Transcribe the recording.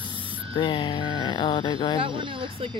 There. Oh, they're going. That one, it looks like a